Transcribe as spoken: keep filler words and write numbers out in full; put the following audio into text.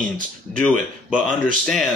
Do it. But understand.